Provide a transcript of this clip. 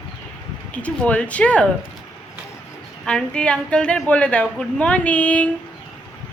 কিছু বলছো? আন্টি আঙ্কেলদের বলে দাও গুড মর্নিং।